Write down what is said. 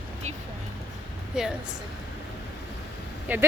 Different. Yes. Yeah.